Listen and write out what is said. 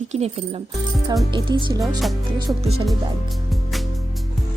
কিনে ফেললাম, কারণ এটিই ছিল সবথেকে শক্তিশালী ব্যাগ।